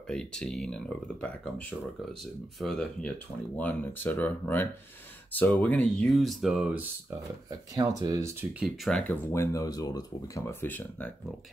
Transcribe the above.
18, and over the back, I'm sure it goes even further, yeah, 21, etc., right? So we're going to use those counters to keep track of when those audits will become efficient, that little